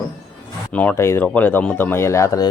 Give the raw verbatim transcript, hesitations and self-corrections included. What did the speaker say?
నూట ఐదు రూపాయలు అయితే అమ్ముతాం అయ్యా. లేత.